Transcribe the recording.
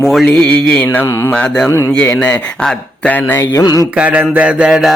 மொழி இனம் மதம் என அத்தனையும் கடந்ததடா.